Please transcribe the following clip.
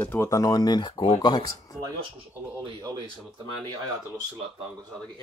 Tuota noin niin K8. Mulla joskus oli se, mutta mä en niin ajatellut silloin, että onko se jotakin.